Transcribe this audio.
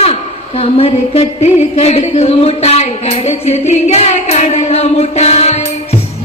கமரு கட்டு கடுக்கு முட்டாய், கடிச்சு திங்க கடலை முட்டாய்.